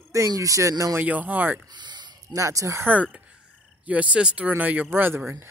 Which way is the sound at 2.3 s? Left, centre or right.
Right.